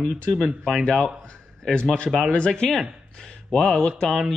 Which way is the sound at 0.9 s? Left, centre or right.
Centre.